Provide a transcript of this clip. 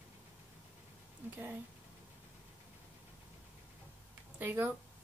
Okay. There you go.